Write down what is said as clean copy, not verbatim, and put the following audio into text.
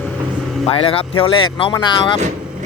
ไปแล้วครับเที่ยวแรกน้องมะนาวครับ